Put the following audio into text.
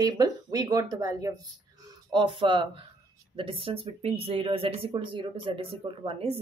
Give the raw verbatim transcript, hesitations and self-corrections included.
Table, we got the value of, of uh, the distance between zero, z is equal to zero to z is equal to one is.